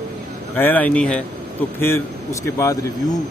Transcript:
गैर आइनी है तो फिर उसके बाद रिव्यू।